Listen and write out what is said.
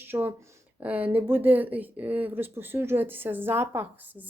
Що не буде розповсюджуватися запах.